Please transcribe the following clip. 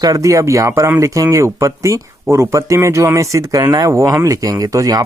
कर दी। अब यहाँ पर हम लिखेंगे उपपत्ति, और उपपत्ति में जो हमें सिद्ध करना है वो हम लिखेंगे। तो यहाँ